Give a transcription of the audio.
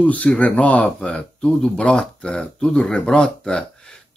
Se renova, tudo brota, tudo rebrota.